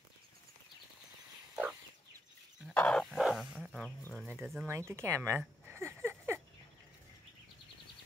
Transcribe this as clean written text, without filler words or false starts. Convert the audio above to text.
Uh-oh, uh-oh, uh-oh. Luna doesn't like the camera.